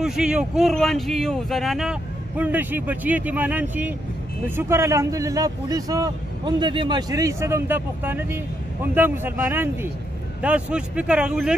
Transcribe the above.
شي، یو کور روان شي، یو زنانه کونډه شي، بچي یتیمانان شي. نو شکر الحمدلله پولیس هم د دې معاشرې حصه ده، هم دا پښتانه دي، هم دا مسلمانان دي. دا سوچ فکر هغوی لري.